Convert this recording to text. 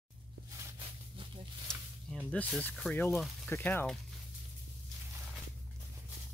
And this is Crayola Cacao.